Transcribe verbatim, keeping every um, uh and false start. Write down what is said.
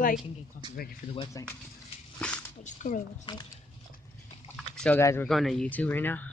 Like, We can get copyrighted for the website. I just go to the website. So guys, we're going to YouTube right now.